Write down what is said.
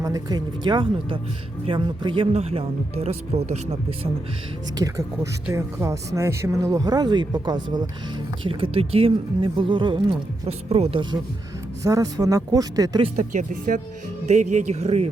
Манекені вдягнута, прям ну, приємно глянути. Розпродаж написано, скільки коштує, класно. Я ще минулого разу її показувала, тільки тоді не було, ну, розпродажу. Зараз вона коштує 359 гривень.